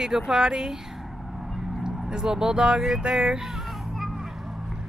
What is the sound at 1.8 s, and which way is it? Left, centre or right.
Speech, centre.